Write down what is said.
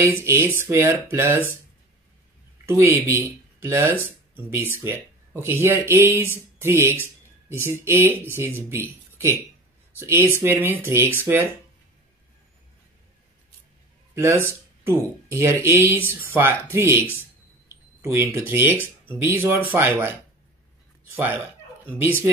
Is a square plus 2ab plus b square. Okay, here a is 3x, this is a, this is b. Okay, so a square means 3x square plus 2. Here a is 3x, 2 into 3x, b is what? 5y, 5y. B square.